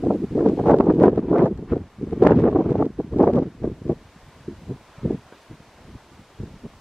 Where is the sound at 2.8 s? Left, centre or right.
Centre.